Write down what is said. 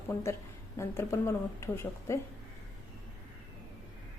आपण तर नंतर पण बनवून ठेवू शकतो.